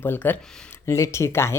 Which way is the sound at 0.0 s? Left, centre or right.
Left.